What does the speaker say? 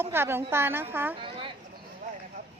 กับหลวงตานะคะ ได้นะครับ